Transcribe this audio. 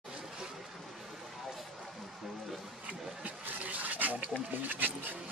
អត់គុំឌី។